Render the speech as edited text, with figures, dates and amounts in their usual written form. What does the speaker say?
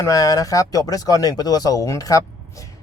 มานะครับ จบด้วยสกอร์1-0ครับ